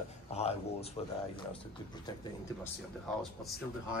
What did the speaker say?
High walls were there, you know, to protect the intimacy of the house, but still the high.